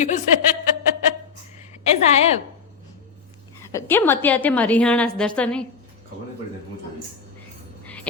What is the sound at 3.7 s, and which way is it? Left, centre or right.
A woman's voice, centre.